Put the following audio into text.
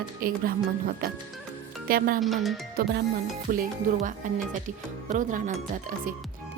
एक ब्राह्मण होता. तो ब्राह्मण फुले, दुर्वा आणण्यासाठी रोज रानात जात असे.